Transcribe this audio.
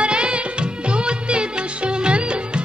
दूत दुश्मन।